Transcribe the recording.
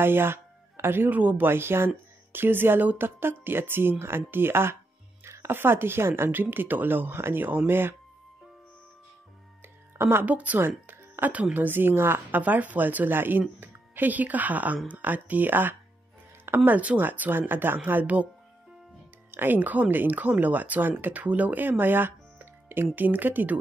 A, a rilru a buai hian thil zia lo tak tak tih a ching an ti a, a fate hian an rim ti tawh lo a ni awm e. Amah bawk chuan a thawmhnaw zinga a var fual chu la in hei hi ka ha ang a ti a, a mal chungah chuan a dah nghal bawk. A inkhawm leh inkhawm loh ah chuan ka thu lo em mai a, engtin ka ti duh.